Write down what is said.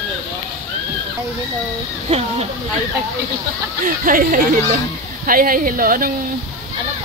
Hi, hello. Hi, hi, hello. Hi, hi, hello. Anong